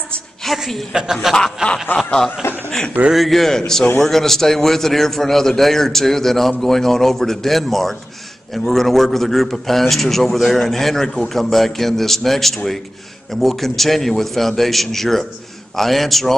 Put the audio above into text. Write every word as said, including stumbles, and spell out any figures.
Happy. Very good. So we're going to stay with it here for another day or two. Then I'm going on over to Denmark, and we're going to work with a group of pastors over there, and Henrik will come back in this next week, and we'll continue with Foundations Europe. I answer all.